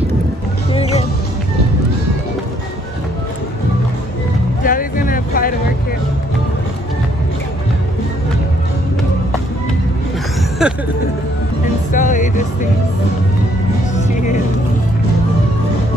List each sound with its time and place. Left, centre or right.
0.7 s music: centre
4.6 s a sound: centre
10.6 s music: centre
11.9 s music: centre
13.9 s music: centre